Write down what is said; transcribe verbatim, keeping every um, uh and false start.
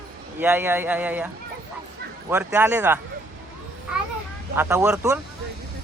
या या या या या. वरती आले का आता वरतून?